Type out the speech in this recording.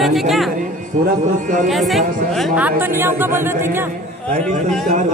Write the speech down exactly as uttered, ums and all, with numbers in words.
थे क्या? कैसे? आप तो नहीं आऊंगा बोल रहे थे क्या? पहली संस्कार।